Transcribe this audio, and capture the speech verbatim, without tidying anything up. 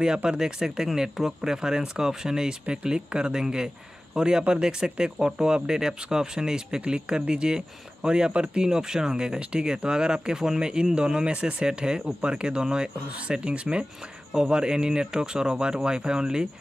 यहाँ पर देख सकते हैं नेटवर्क प्रेफरेंस का ऑप्शन है, इस पर क्लिक कर देंगे। और यहाँ पर देख सकते हैं auto update apps का ऑप्शन है, इस पर क्लिक कर दीजिए। और यहाँ पर तीन ऑप्शन होंगे गाइस, ठीक है। तो अगर आपके फ़ोन में इन दोनों में से सेट है, ऊपर के दोनों सेटिंग्स में over any networks और over wifi only.